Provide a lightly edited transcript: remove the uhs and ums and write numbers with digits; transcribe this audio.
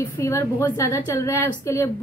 Fever बहुत ज़्यादा चल रहा है, उसके लिए।